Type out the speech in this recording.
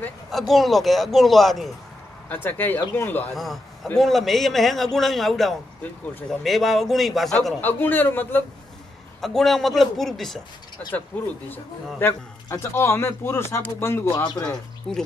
अगुण लो के, अगुण लो आदमी। अच्छा, कई अगुण लो आदमी। हाँ, अगुण लो, मैं ही हमें हैंग अगुण ही आवड़ा हूँ। बिल्कुल सही। तो मैं बा अगुण ही भाषा करूँ। अगुण रो मतलब? अगुण मतलब पूर्व दिशा। अच्छा, पूर्व दिशा। हाँ। देख, अच्छा, ओ हमें पूरो साफो बंद गो आपरे। पूरो।